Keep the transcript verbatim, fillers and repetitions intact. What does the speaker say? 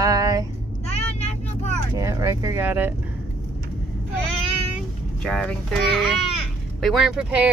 Zion National Park. Yeah, Riker got it. Driving through. We weren't prepared.